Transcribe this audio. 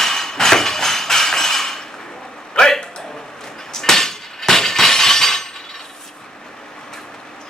Prêt.